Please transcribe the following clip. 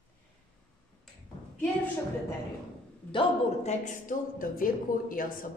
Pierwsze kryterium. Dobór tekstu do wieku i osobowości.